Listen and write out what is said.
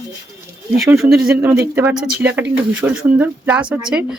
ভীষণ সুন্দর ডিজাইন তোমরা দেখতে পাচ্ছ, ছিলা কাটিংটা ভীষণ সুন্দর। প্লাস হচ্ছে।